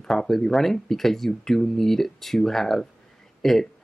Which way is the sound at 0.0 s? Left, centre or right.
Centre.